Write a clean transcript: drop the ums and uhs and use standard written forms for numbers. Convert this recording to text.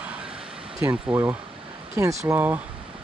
Tin foil, tin slaw.